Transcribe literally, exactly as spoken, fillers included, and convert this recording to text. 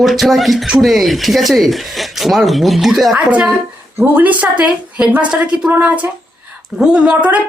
ছাড়া কিচ্ছু নেই, ঠিক আছে? তোমার বুদ্ধি তো এক আচ্ছা, ঘুগনির সাথে হেডমাস্টারের কি তুলনা আছে? ঘু মটরে।